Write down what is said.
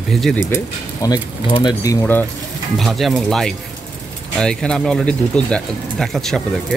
ভেজে দিবে। অনেক ধরনের ডিম ওরা ভাজে এবং লাইভ। এখানে আমি অলরেডি দুটো দেখাচ্ছি আপনাদেরকে।